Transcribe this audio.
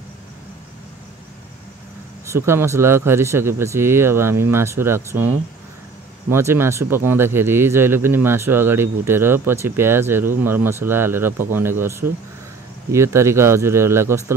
सुक्खा मसला खरिसकेपछि अब हामी मासु राख्छौँ। म चाहिँ मासु पकाउँदाखेरि जहिले पनि मासु अगाडि भुटेर पछि प्याजहरू मरमसला हालेर पकाउने गर्छु। यो तरिका हजुरहरूलाई कस्तो।